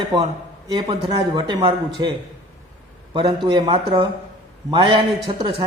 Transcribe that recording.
પણ એ પંથના જ વટેમાર્ગુ છે, પરંતુ એ માત્ર માયાની છત્રછાયા.